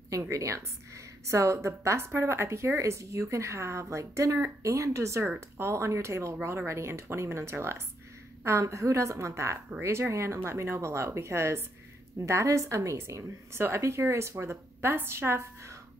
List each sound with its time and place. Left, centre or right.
0.1 s a woman's voice: right